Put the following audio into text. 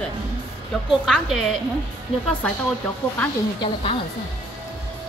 Cov kua qaab ces yog koj xaiv tau cov kua qaab ces nws cia li qaab lawm xwb.